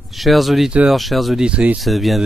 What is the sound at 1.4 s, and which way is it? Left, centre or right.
Speech, centre.